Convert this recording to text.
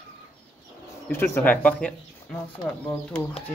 Już czuć trochę, jak pachnie. No słuchaj, bo tu gdzieś.